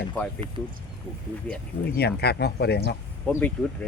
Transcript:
คอยไปจุดธูปจุดเทียน อุ้ยเฮียนคักเนาะพ่อแดงเนาะ ผมไปจุด